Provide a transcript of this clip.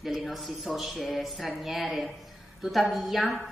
delle nostre socie straniere. Tuttavia,